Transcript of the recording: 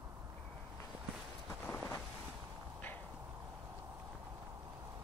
(no speech)